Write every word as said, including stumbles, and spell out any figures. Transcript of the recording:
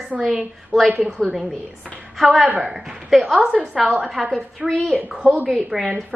Personally like including these. However, they also sell a pack of three Colgate brand.